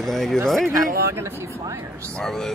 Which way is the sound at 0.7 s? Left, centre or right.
Right.